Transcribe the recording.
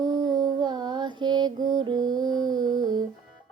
Waheguru.